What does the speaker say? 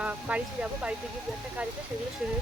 বাড়িতে যাবো, বাড়িতে গিয়ে দু একটা কাজ আছে সেগুলো সেরে।